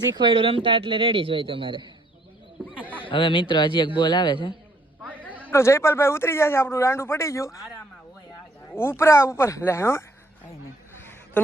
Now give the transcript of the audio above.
શીખવાડ્યું રમતા એટલે રેડી જ હોય તમારે. હવે મિત્રો, હજી એક બોલ આવે છે. તો જયપાલભાઈ ઉતરી જાય છે, આપણું રાંડું પડી ગયું. ઉપરા ઉપર લે. હા. તો.